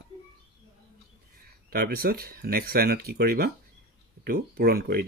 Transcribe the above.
তাৰপিছত নেক্সট লাইনত কি কৰিবা? এইটো পূৰণ কৰি।